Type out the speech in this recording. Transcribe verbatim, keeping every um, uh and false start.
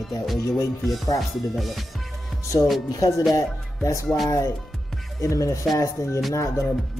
Like that, or you're waiting for your crops to develop. So because of that, that's why intermittent fasting, you're not gonna